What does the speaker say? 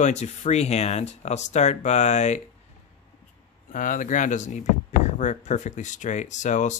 Going to freehand. I'll start by, the ground doesn't need to be perfectly straight, so we'll